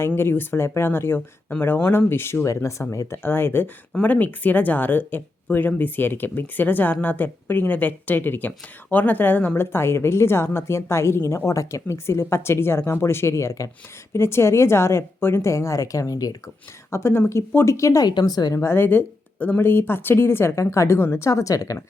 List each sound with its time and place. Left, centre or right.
0.2 s speech: left
3.1 s speech: left
14.1 s a woman's voice: left
16.9 s speech: left
17.7 s a woman's voice: left
18.0 s speech: left
18.5 s speech: left
21.2 s speech: left